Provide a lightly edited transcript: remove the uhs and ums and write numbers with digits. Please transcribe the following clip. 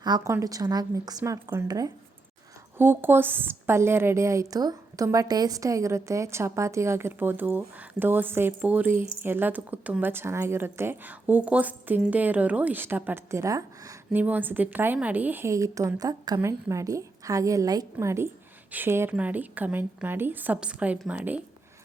ಹಾಕ್ಕೊಂಡು ಚೆನ್ನಾಗಿ ಮಿಕ್ಸ್ ಮಾಡಿಕೊಂಡ್ರೆ ಹೂಕೋಸು ಪಲ್ಯ ರೆಡಿ ಆಯಿತು. ತುಂಬ ಟೇಸ್ಟಿಯಾಗಿರುತ್ತೆ. ಚಪಾತಿಗಾಗಿರ್ಬೋದು, ದೋಸೆ, ಪೂರಿ ಎಲ್ಲದಕ್ಕೂ ತುಂಬ ಚೆನ್ನಾಗಿರುತ್ತೆ. ಹೂಕೋಸು ತಿಂದೇ ಇರೋರು ಇಷ್ಟಪಡ್ತೀರಾ. ನೀವು ಒಂದ್ಸತಿ ಟ್ರೈ ಮಾಡಿ ಹೇಗಿತ್ತು ಅಂತ ಕಮೆಂಟ್ ಮಾಡಿ. ಹಾಗೆ ಲೈಕ್ ಮಾಡಿ, ಶೇರ್ ಮಾಡಿ, ಕಮೆಂಟ್ ಮಾಡಿ, ಸಬ್ಸ್ಕ್ರೈಬ್ ಮಾಡಿ.